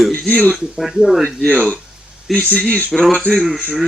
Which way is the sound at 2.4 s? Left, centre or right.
Left.